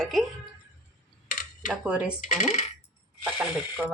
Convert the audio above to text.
ఇలా కోరేసుకొని పక్కన పెట్టుకోవాలి.